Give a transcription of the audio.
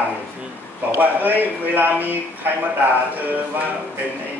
บอกว่าเฮ้ยเวลามีใครมาด่าเธอว่าเป็นไอ้